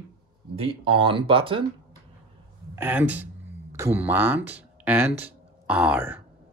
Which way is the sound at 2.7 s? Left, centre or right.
Centre.